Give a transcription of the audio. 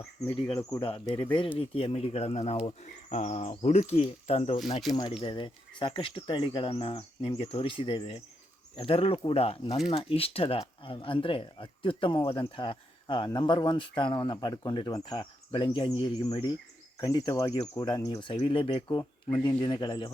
ಮಿಡಿಗಳು ಕೂಡ ಬೇರೆ ಬೇರೆ ರೀತಿಯ ಮಿಡಿಗಳನ್ನು ನಾವು ಹುಡುಕಿ ತಂದು ನಾಟಿ ಮಾಡಿದ್ದೇವೆ. ಸಾಕಷ್ಟು ತಳಿಗಳನ್ನು ನಿಮಗೆ ತೋರಿಸಿದ್ದೇವೆ. ಅದರಲ್ಲೂ ಕೂಡ ನನ್ನ ಇಷ್ಟದ, ಅಂದರೆ ಅತ್ಯುತ್ತಮವಾದಂಥ ನಂಬರ್ 1 ಸ್ಥಾನವನ್ನು ಪಡ್ಕೊಂಡಿರುವಂಥ ಬಳಂಜ ಜೀರಿಗೆ ಮಿಡಿ ಖಂಡಿತವಾಗಿಯೂ ಕೂಡ ನೀವು ಸವಿಲೇಬೇಕು ಮುಂದಿನ ದಿನಗಳಲ್ಲಿ.